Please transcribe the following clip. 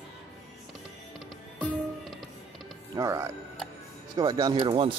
All right, let's go back down here to one